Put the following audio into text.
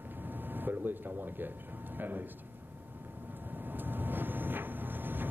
But at least on one occasion. At least.